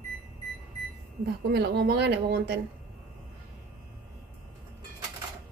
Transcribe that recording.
Mbahku melok ngomong nek wong konten.